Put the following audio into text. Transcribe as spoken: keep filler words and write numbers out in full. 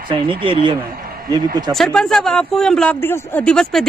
सैनिक एरिया में ये भी कुछ। सरपंच साहब, आपको भी हम ब्लॉक दिवस, दिवस पे।